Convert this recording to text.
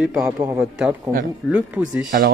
Par rapport à votre table quand vous le posez. Alors.